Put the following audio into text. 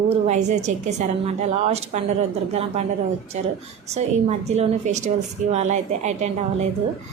ఊరు వైజాగ్ చెక్కేశారనమాట. లాస్ట్ పండుగ దుర్గమ్మ పండుగ వచ్చారు. సో ఈ మధ్యలోనే ఫెస్టివల్స్కి వాళ్ళు అయితే అటెండ్ అవ్వలేదు.